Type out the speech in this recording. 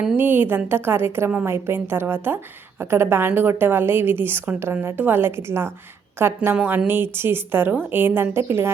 అన్నీ ఇదంతా కార్యక్రమం అయిపోయిన తర్వాత అక్కడ బ్యాండ్ కొట్టే వాళ్ళే ఇవి తీసుకుంటారు అన్నట్టు. వాళ్ళకి ఇట్లా కట్నము అన్నీ ఇచ్చి ఇస్తారు. ఏంటంటే పిల్లగా.